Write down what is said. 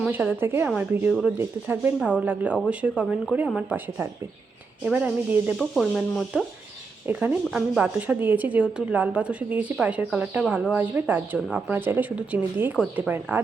আমার সাথে থেকে আমার ভিডিওগুলো দেখতে থাকবেন, ভালো লাগলে অবশ্যই কমেন্ট করে আমার পাশে থাকবেন। এবার আমি দিয়ে দেবো পরিমাণ মতো। এখানে আমি বাতাসা দিয়েছি, যেহেতু লাল বাতাসা দিয়েছি পায়েসের কালারটা ভালো আসবে তার জন্য। আপনারা চাইলে শুধু চিনি দিয়েই করতে পারেন। আর